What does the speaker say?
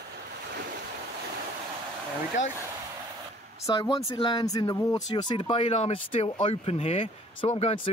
There we go. So once it lands in the water, you'll see the bail arm is still open here. So what I'm going to do